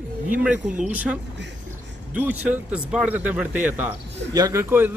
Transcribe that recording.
I mrekullueshëm, du që të zbardhet e vërteta. Ja kërkoj.